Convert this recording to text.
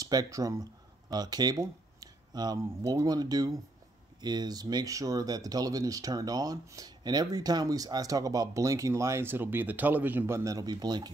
Spectrum cable. What we want to do is make sure that the television is turned on, and every time I talk about blinking lights, it'll be the television button that'll be blinking.